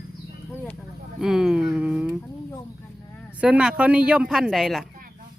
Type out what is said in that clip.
เขาเรียกอะไร อืม เขานิยมกันนะ ส่วนมากเขานิยมพันธุ์ใดล่ะ